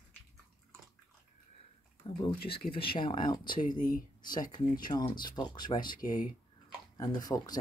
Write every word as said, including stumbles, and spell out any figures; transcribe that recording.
I will just give a shout out to the Second Chance Fox Rescue and the Fox.